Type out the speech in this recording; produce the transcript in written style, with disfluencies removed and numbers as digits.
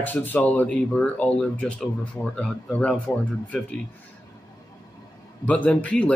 Salah, and Eber all lived just over around 450. But then Peleg